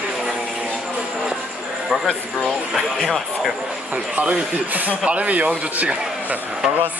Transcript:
버거스 브로 안녕하세요. 발음이 영 좋지가. 버거스.